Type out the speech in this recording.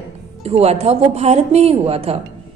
हुआ था वो भारत में ही हुआ था।